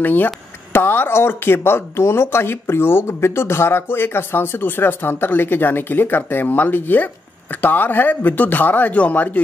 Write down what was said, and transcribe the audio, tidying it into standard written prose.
नहीं है। तार और केबल दोनों का ही प्रयोग विद्युत धारा को एक स्थान से दूसरे स्थान तक लेके जाने के लिए करते हैं। मान लीजिए तार है, विद्युत धारा है जो हमारी, जो